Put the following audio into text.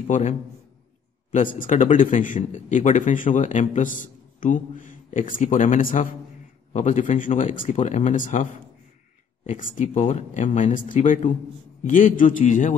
Power m plus इसका double differentiation, एक बार differentiation होगा m plus 2 x की power m minus half, वापस डिफरेंशिएशन होगा x की power m minus half x की power m minus 3/2। ये जो चीज़ है वो।